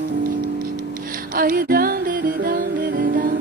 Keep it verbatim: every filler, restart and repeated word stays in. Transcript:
Are you down, did it, down, did it, down?